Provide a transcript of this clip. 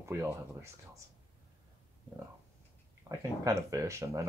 We all have other skills. You know, I can kind of fish, and I